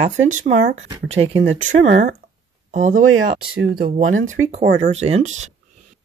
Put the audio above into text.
Half inch mark. We're taking the trimmer all the way up to the 1 3/4 inch.